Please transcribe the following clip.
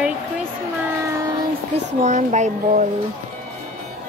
Merry Christmas! This one, Bible.